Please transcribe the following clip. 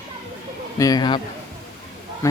นี่ครับ